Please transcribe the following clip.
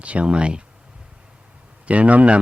เชียงใหม่ จะได้น้อมนำ